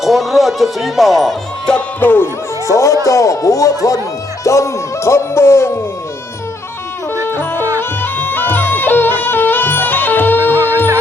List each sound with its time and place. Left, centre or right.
0.0 s speech: centre
2.0 s speech: left
2.6 s speech: left
7.3 s music: left
10.5 s music: right